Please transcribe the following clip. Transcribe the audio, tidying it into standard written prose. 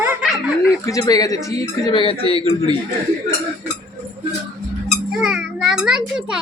খুঁজে পেয়ে গেছে, ঠিক খুঁজে পেয়ে গেছে গুড়গুড়ি। মামা কোথায়?